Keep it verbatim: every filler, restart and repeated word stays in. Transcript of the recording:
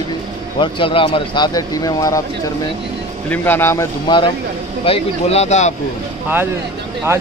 Work चल रहा है, हमारे साथ है टीम है हमारा पिक्चर में। फिल्म का नाम है दुम्मारम। भाई कुछ बोलना था आपको? आज आज।